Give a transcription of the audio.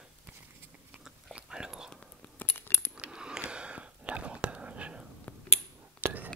Alors, l'avantage de cette